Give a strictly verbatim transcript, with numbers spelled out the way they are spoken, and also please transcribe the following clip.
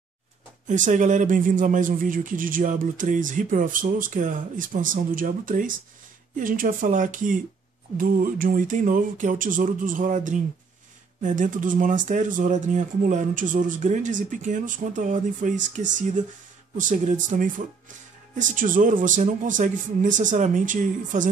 É isso aí, galera, bem-vindos a mais um vídeo aqui de Diablo três Reaper of Souls, que é a expansão do Diablo três. E a gente vai falar aqui do, de um item novo, que é o Tesouro dos Horadrim. Né, dentro dos monastérios, os Horadrim acumularam tesouros grandes e pequenos, quanto a ordem foi esquecida, os segredos também foram. Esse tesouro você não consegue necessariamente fazer.